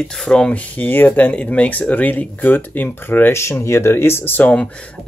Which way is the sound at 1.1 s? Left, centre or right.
Left.